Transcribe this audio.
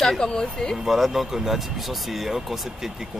Tu as commencé. Voilà, donc Na ya ti Puissance, c'est un concept qui a été